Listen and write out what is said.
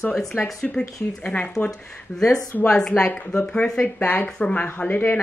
So it's like super cute, and I thought this was like the perfect bag for my holiday. And